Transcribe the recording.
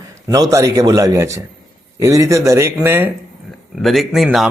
9 તારીખે બોલાવ્યા છે. એવી રીતે દરેકને દરેકની નામ.